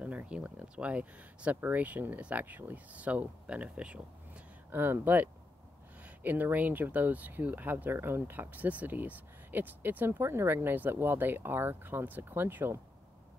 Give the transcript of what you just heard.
And our healing. That's why separation is actually so beneficial. But in the range of those who have their own toxicities, it's important to recognize that while they are consequential,